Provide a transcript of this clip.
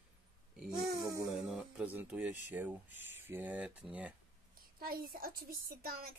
I w ogóle no, prezentuje się świetnie. To jest oczywiście domek.